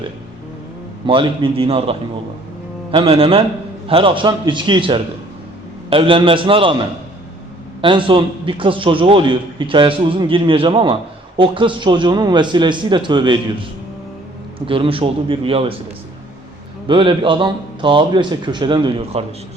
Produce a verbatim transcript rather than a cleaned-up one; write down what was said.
Malik bin Dinar rahimehullah. Hemen hemen her akşam içki içerdi. Evlenmesine rağmen en son bir kız çocuğu oluyor. Hikayesi uzun, girmeyeceğim ama o kız çocuğunun vesilesiyle tövbe ediyor. Görmüş olduğu bir rüya vesilesi. Böyle bir adam tabiri ise köşeden dönüyor kardeşler.